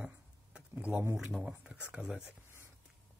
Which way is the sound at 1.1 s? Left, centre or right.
Centre.